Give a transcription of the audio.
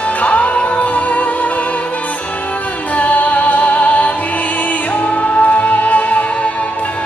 かす波よ。